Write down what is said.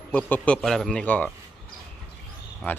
ปึ๊บปึ๊บปึ๊บอะไรแบบนี้ก็ อาจ